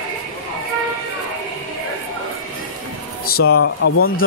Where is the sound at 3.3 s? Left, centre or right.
Left.